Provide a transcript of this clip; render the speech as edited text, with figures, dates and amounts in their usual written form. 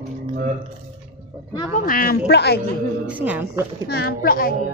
Ngapa ngamplok iki? Wis ngamplok kita. Ngamplok iki.